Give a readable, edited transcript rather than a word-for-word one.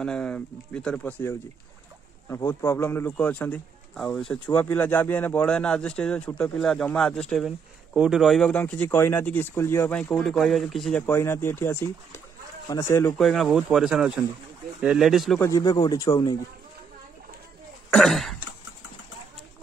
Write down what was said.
ମାନେ ଭିତରେ ପଶି ଯାଉଛି। ବହୁତ ପ୍ରୋବ୍ଲେମରେ ଲୋକ ଅଛନ୍ତି। ଆଉ ସେ ଛୁଆ ପିଲା ଯାହା ବି ହେଲେ ବଡ଼ ହେଲେ ଆଡ଼ଜଷ୍ଟ ହେଇଯିବ, ଛୋଟ ପିଲା ଜମା ଆଡ଼ଜଷ୍ଟ ହେବେନି। କୋଉଠି ରହିବାକୁ ତାଙ୍କୁ କିଛି କହିନାହାନ୍ତି କି ସ୍କୁଲ ଯିବା ପାଇଁ କୋଉଠି କହିବା କିଛି କହିନାହାନ୍ତି। ଏଠି ଆସିକି ମାନେ ସେ ଲୋକ ଏଇଖିଣା ବହୁତ ପରେଶାନ ଅଛନ୍ତି। ଏ ଲେଡ଼ିସ୍ ଲୋକ ଯିବେ କୋଉଠି ଛୁଆକୁ ନେଇକି?